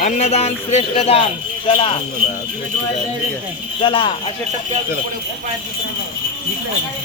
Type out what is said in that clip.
अन्नदान श्रेष्ठ दान. चला चला, असे टप्पे अजून पुढे खूप आहेत मित्रांनो.